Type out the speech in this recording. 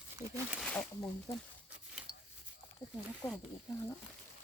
เดี๋ยวเอาหมองก่อน ก็จะเอากล้องไปอีกแล้วเนาะ